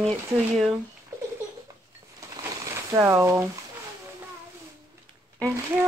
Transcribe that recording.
It to you. So, and here